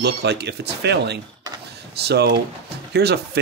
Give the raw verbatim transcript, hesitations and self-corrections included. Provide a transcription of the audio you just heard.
Look like if it's failing. So here's a